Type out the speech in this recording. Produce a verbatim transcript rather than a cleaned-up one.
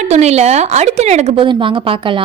துணையில அடுத்து நடக்க போகுதுன்னு வாங்க பார்க்கலாம்.